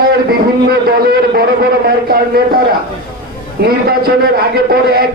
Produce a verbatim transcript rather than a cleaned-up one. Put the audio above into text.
বিভিন্ন দলের বড় বড় মার্কার নেতারা নির্বাচনের আগে পরে এক।